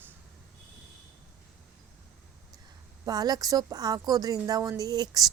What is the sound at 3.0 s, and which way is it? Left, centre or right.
A woman's voice, right.